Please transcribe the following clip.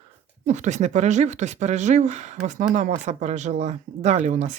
Ну, хтось не пережив, хтось пережив. Основна маса пережила. Далі у нас.